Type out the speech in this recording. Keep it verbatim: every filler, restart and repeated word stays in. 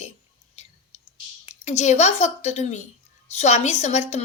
जेव्हा फक्त तुम्ही स्वामी समर्थ.